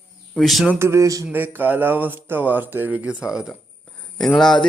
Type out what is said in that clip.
വിഷ്ണു ക്രിയേഷന്റെ കാലാവസ്ഥ വാർത്തയിലേക്ക് സ്വാഗതം. നിങ്ങൾ ആദ്യം.